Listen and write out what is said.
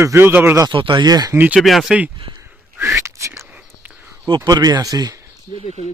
View जबरदस्त होता है ये, नीचे भी ऐसे ही, ऊपर भी ऐसे ही।